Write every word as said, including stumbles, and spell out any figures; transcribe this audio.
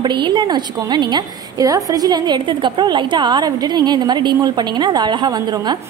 அப்படி இல்லைன்னு வச்சுக்கோங்க, நீங்கள் இதை ஃப்ரிட்ஜிலேருந்து எடுத்ததுக்கப்புறம் லைட்டாக ஆற விட்டுட்டு நீங்கள் இந்த மாதிரி டிமோல்ட் பண்ணிங்கன்னா அது அழகாக வந்துருங்க.